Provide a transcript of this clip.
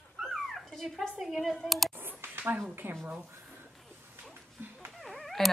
Did you press the unit thing? My whole camera roll. I know.